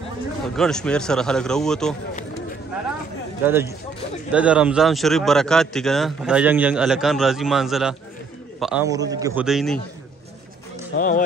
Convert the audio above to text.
په ګڼ شمېر سره خلک راووتو. دا د رمضان شریف برکات دي که نه، دا ینګ ینګ هلکان راځي مانځله، په عامو ورځو کې خدای نه.